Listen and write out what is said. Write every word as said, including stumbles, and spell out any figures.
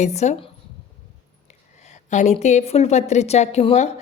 आणि ते फुलपत्रेच्या किंवा.